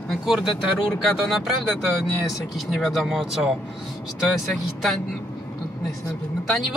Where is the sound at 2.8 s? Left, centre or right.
Centre.